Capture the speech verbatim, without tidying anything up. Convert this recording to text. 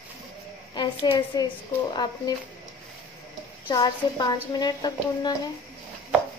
ऐसे ऐसे इसको आपने चार से पाँच मिनट तक भूनना है।